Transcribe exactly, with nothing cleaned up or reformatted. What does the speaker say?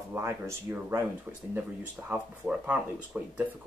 lagers year-round, which they never used to have before. Apparently it was quite difficult.